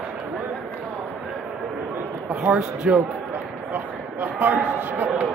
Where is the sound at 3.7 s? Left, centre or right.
Right.